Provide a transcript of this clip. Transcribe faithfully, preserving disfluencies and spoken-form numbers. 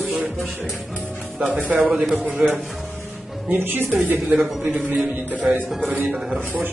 Да, такая вроде как уже не в чистом виде глина, как вы привыкли видеть, такая, из которой лепят горшочки.